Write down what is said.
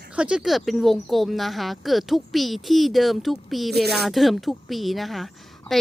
เขาจะเกิดเป็นวงกลมนะคะ เกิดทุกปีที่เดิมทุกปีเวลาเดิมทุกปีนะคะ